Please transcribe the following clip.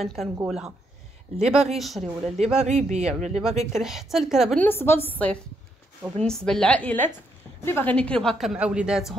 كنقولها، اللي باغي يشري ولا اللي باغي يبيع ولا اللي باغي يكري، حتى الكرا بالنسبة للصيف وبالنسبة للعائلات اللي باغيين يكريو هكا مع وليداتهم.